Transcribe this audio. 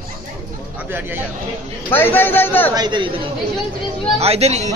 आप हट जाइए। भाई इधर इधर इधर। भाई इधर इधर। हाँ इधर।